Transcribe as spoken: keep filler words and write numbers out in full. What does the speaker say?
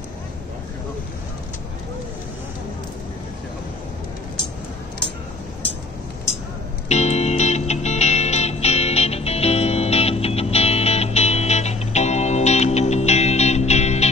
(no speech)